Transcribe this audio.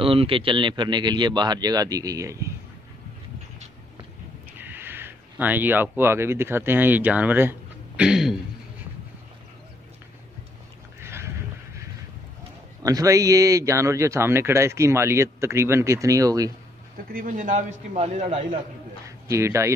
उनके चलने फिरने के लिए बाहर जगह दी गई है जी। आए जी, आपको आगे भी दिखाते हैं ये जानवर है। अंश भाई, ये जानवर जो सामने खड़ा है इसकी मालियत तकरीबन कितनी होगी? तकरीबन जनाब इसकी मालियत 2.5 लाख रुपए। जी, 2.5।